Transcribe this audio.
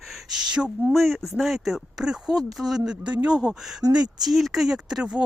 Щоб ми, знаєте, приходили до нього не тільки як тривога.